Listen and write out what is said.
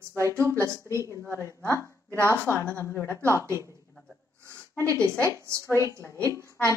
X by 2 plus 3 എന്ന് പറയുന്ന ഗ്രാഫാണ് നമ്മളിവിടെ പ്ലോട്ട് ചെയ്തിരിക്കുന്നത്. And it is a straight line and.